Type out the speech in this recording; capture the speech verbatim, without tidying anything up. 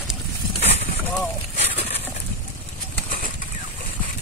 Wow.